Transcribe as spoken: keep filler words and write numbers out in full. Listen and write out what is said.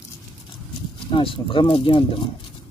Putain, elles sont vraiment bien dedans.